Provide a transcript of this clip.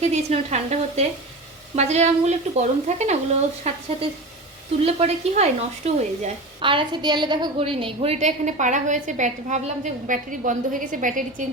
দিয়েছিলাম ঠান্ডা হতে। বাজারের আমগুলো একটু গরম থাকে না, ওগুলো সাথে সাথে তুললে পরে কি হয়, নষ্ট হয়ে যায়। আর আছে দেয়ালে দেখো ঘড়ি নেই, ঘড়িটা এখানে পাড়া হয়েছে। ভাবলাম যে ব্যাটারি বন্ধ হয়ে গেছে, ব্যাটারি চেঞ্জ।